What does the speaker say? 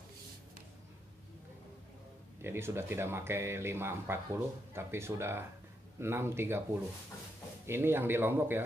Jadi sudah tidak pakai 540 tapi sudah 630. Ini yang di Lombok ya.